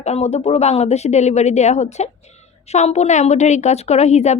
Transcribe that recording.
টাকার মধ্যে পুরো বাংলাদেশে ডেলিভারি দেওয়া হচ্ছে। সম্পূর্ণ এমব্রয়ডারি কাজ করা হিজাব।